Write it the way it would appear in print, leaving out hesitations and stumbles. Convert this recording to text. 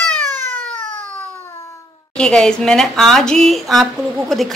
Guys मैंने आज ही आप लोगों को दिखा।